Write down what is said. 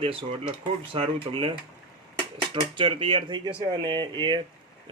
દેશો એટલે ખૂબ સારું તમને સ્ટ્રક્ચર તૈયાર થઈ જશે અને એ.